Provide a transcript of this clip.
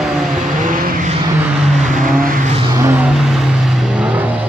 (no speech)